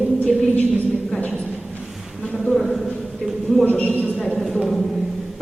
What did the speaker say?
Тех личностных качеств, на которых ты можешь создать потом.